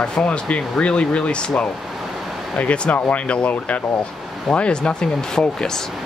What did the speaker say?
My phone is being really, really slow. Like, it's not wanting to load at all. Why is nothing in focus?